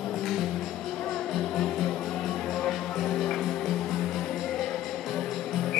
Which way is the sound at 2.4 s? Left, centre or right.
Centre.